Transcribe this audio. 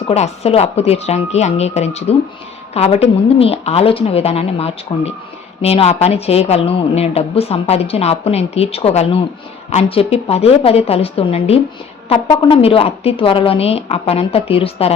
కూడా అస్సలు అప్పు తీర్చడానికి అంగీకరించదు. కాబట్టి ముందు మీ ఆలోచన విధానాన్ని మార్చుకోండి. నేను ఆ పని చేయగలను, నేను డబ్బు సంపాదించి నా అప్పు నేను తీర్చుకోగలను అని చెప్పి పదే పదే తలుస్తూ ఉండండి. తప్పకుండా మీరు అతి త్వరలోనే ఆ పనంతా తీరుస్తారు.